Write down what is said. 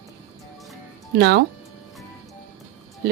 Now